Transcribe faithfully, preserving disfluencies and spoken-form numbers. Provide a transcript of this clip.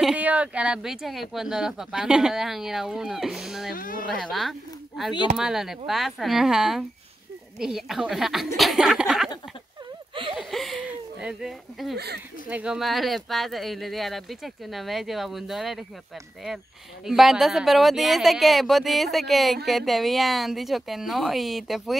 Digo que a las bichas que cuando los papás no lo dejan ir a uno y uno de burro se va, algo malo le pasa. Ajá. Dije, ahora. Algo malo le pasa y le dije a las bichas que una vez llevaba un dólar y fui a perder. Va, entonces, pero vos dijiste que, vos dijiste que, que te habían dicho que no y te fuiste.